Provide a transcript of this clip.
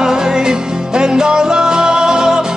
And our love.